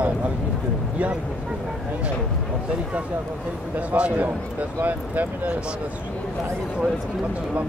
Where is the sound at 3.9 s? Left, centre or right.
Right.